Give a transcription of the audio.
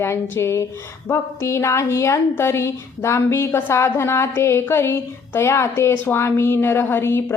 त्यांचे. भक्ती नाही अंतरी, दांभिक साधना ते करी, तया ते स्वामी नरहरी.